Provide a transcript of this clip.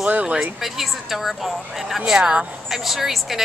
Absolutely. But he's adorable, and I'm sure he's going to.